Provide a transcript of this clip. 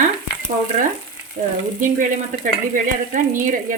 ಪೌಡ್ರ ಉದ್ದಿನ ಬೇಳೆ ಮತ್ತು ಕಡ್ಲಿಬೇಳೆ, ಅದಕ್ಕೆ ನೀರು.